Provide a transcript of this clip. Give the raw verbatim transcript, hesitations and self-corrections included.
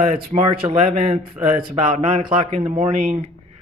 Uh, it's March eleventh. Uh, it's about nine o'clock in the morning.